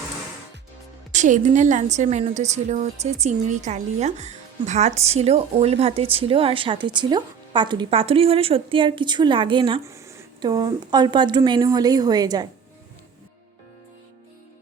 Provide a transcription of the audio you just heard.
সেই দিনের লাঞ্চের মেনুতে ছিল হচ্ছে চিংড়ি কালিয়া, ভাত ছিল, ওল ভাতে ছিল, আর সাথে ছিল পাতুরি। পাতুরি হলে সত্যি আর কিছু লাগে না, তো অল্প আধটু মেনু হলেই হয়ে যায়।